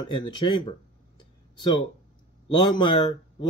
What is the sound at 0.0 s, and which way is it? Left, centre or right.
Speech, centre.